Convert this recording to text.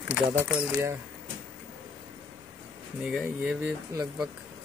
ज़्यादा कॉइल दिया नहीं गया। ये भी लगभग।